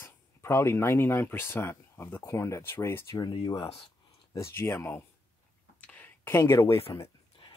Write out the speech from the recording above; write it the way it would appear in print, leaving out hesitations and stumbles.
Probably 99% of the corn that's raised here in the U.S. is GMO. Can't get away from it.